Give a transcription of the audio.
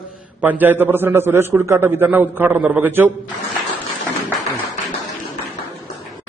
Panchayat president Suresh Kuzhikattu വിതരണ ഉദ്ഘാടനം നിർവഹിച്ചു.